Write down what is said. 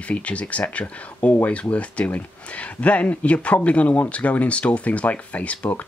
Features, etc. Always worth doing. Then you're probably going to want to go and install things like Facebook,